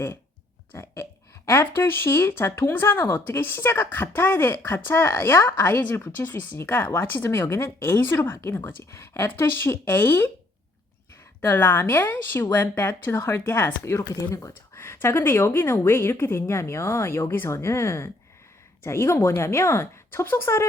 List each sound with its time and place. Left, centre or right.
0.7 s burping: left
1.5 s speech: left
11.4 s speech: left
13.8 s speech: left